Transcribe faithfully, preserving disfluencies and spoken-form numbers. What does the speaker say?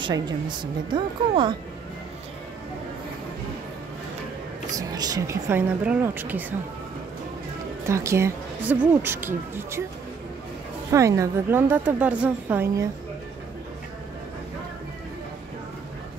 Przejdziemy sobie dookoła. Zobaczcie, jakie fajne breloczki są. Takie z włóczki, widzicie? Fajne, wygląda to bardzo fajnie.